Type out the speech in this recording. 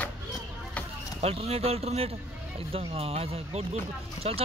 Alternate alternate इदां, हाँ, good good, चल।